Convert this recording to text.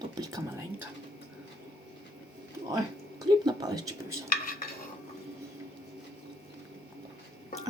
Картопелька маленька. Ой, кріп на палець чіпився.